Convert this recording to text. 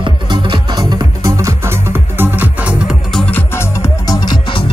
(no speech)